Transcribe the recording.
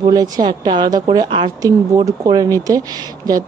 বলেছে একটা আলাদা করে আর্থিং বোর্ড করে নিতে, যাতে।